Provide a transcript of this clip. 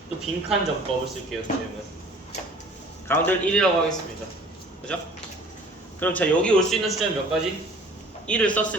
또 빈칸 전법을 쓸게요, 선생님은. 가운데를 1이라고 하겠습니다. 그죠? 그럼 자, 여기 올 수 있는 숫자는 몇 가지? 1을 썼으니까.